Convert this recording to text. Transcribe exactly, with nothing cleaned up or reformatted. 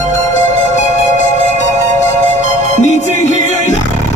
Need to hear.